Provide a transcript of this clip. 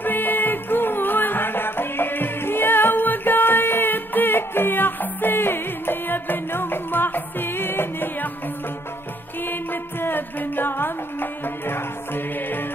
بيقول يا وقعتك يا حسين، يا ابن ام حسين، يا حسين انت ابن عمي. يا حسين.